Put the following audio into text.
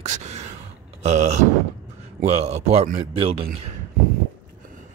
Well, apartment building.